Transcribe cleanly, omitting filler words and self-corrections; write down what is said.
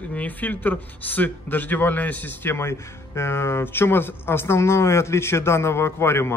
фильтр с дождевальной системой. В чем основное отличие данного аквариума?